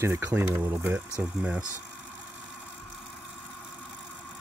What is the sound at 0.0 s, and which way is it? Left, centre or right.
Speech, right.